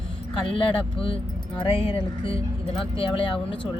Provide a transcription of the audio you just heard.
கல்லடைப்பு, நுரையீரலுக்கு இதெல்லாம் தேவையாகும்னு.